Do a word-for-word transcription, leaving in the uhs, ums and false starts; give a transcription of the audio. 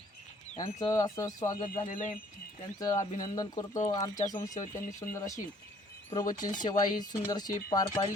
यांचं असं स्वागत झालेलं आहे. त्यांचं अभिनंदन करतो. आमच्या संस्थेवर त्यांनी सुंदर अशी प्रवचन सेवा ही सुंदर अशी पार पाडली.